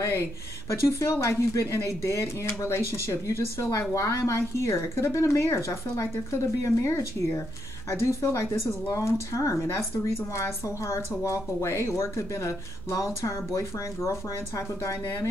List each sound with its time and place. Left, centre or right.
0.7 s speech: left
1.7 s speech: left